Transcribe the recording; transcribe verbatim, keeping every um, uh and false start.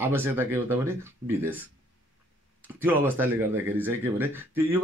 आवश्यकता के हो त भने विदेश। त्यो अवस्थाले गर्दाखेरि चाहिँ के भने त्यो युवा।